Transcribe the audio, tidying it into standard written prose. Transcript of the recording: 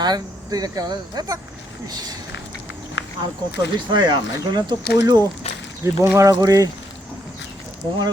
আর আর কত বিষয় একজনে তো কইলো যে বোমারা করে। বোমারা।